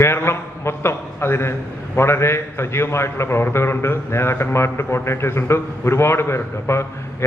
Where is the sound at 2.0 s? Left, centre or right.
Left.